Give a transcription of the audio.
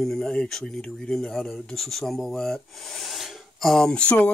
And I actually need to read into how to disassemble that. So